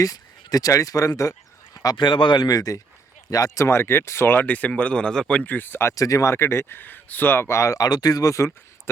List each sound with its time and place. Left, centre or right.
0.0 s speech: left
2.6 s speech: left; by 5.2 s centre
5.3 s speech: left
5.9 s speech: left
7.8 s speech: left